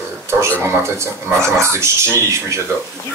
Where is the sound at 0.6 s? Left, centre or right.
Right.